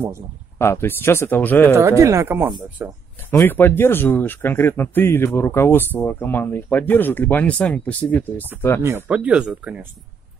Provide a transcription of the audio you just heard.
Можно. А, то есть сейчас это уже... Это отдельная команда, все. Но их поддерживаешь конкретно ты, либо руководство команды их поддерживает, либо они сами по себе, то есть это... Не, поддерживают, конечно.